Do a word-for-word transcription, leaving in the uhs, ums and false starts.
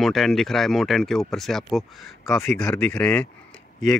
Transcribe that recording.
Mountain दिख रहा है, माउंटेन के ऊपर से आपको काफ़ी घर दिख रहे हैं। ये।